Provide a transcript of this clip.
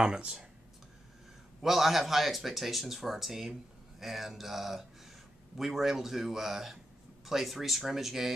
Comments. Well, I have high expectations for our team, and we were able to play 3 scrimmage games.